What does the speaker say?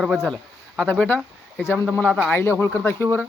बरोबर झालं. आता बेटा, याच्यानंतर मला आता आईला होळ करता की बरं.